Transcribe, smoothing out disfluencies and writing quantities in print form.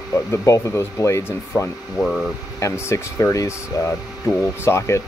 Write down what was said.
Both of those blades in front were M630s, dual socket.